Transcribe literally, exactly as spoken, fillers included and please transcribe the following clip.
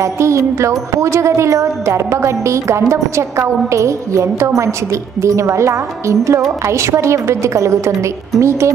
ప్రతి ఇంట్లో పూజ గదిలో దర్భగడ్డి, గంధపు చెక్క ఉంటే ఎంతో మంచిది. దీనివల్ల ఇంట్లో ఐశ్వర్య వృద్ధి కలుగుతుంది. మీకే.